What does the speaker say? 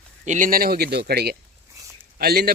ಇಲ್ಲಿಂದಾನೇ ಹೋಗಿದ್ದು ಕಡೆಗೆ. ಅಲ್ಲಿಂದ.